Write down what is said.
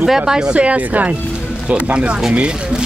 Wer beißt zuerst rein? So, dann ist Gummi.